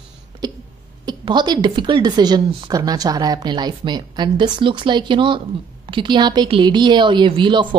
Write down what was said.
एक बहुत ही difficult decision करना चाह रहा है अपने लाइफ में। And this looks like, क्योंकि यहाँ पे एक लेडी है और ये व्हील ऑफ।